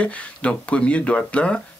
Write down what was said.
Donk, premye dwat la.